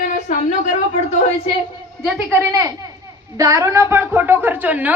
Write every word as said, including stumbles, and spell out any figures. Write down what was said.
સામનો કરવો પડતો હોય છે, જેથી કરીને દારૂનો પણ ખોટો ખર્ચો ન.